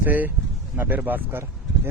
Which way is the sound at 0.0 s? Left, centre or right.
Right.